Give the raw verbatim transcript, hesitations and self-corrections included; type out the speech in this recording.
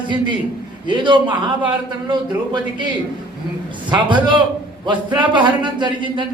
రాసింది. ఏదో మహాభారతంలో ద్రౌపదికి సభలో వస్త్రాపహరణం జరిగిందని.